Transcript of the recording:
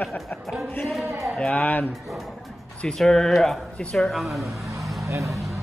Yan. Si Sir ang ano. Ayan.